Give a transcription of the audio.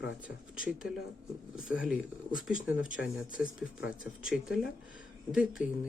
Праця вчителя, взагалі успішне навчання – це співпраця вчителя, дитини.